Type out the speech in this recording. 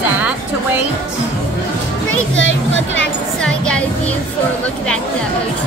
That to wait? Pretty good looking at the sun, got a view for looking at the ocean.